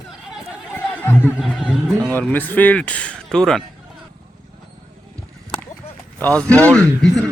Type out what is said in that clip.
அங்கே ஒரு misfield, 2 run. Toss ball.